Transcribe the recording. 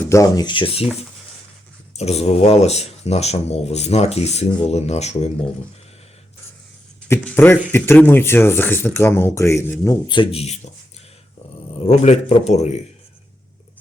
Давніх часів розвивалась наша мова, знаки і символи нашої мови. Проект підтримується захисниками України. Ну, це дійсно. Роблять прапори.